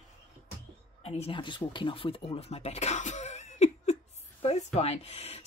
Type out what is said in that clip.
And he's now just walking off with all of my bed covers. But it's fine.